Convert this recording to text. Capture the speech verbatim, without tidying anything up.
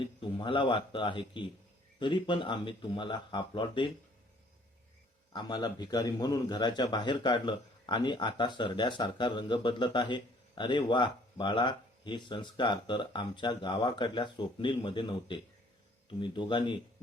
तुम्हाला वाटतं आहे की तरी पण आम्ही तुम्हाला हा प्लॉट देईल? आम्हाला भिकारी म्हणून घराच्या बाहेर काढलं आणि आता सरड्यासारखा रंग बदलत आहे. अरे वा बाळा, हे संस्कार तर आमच्या गावाकडल्या स्वप्नीलमध्ये नव्हते. तुम्ही दोघांनी.